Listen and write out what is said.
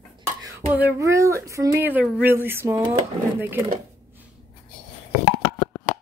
Well, they're really, for me, they're really small, and they can.